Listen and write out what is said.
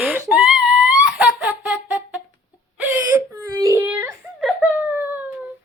Смішно.